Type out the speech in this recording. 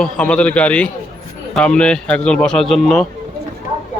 আমাদের গাড়ি, সামনে একজন বসার জন্য।